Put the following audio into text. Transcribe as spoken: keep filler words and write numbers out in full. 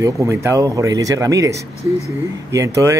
Documentado Jorge Eliécer Ramírez. Sí, sí. Y entonces.